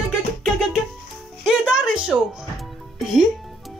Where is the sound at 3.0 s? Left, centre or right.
Centre.